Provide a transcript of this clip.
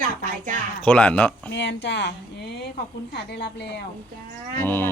ไปจ้า โคราชเนาะ แมนจ้าเอ๊ะขอบคุณค่ะได้รับแล้ว จ้า อืม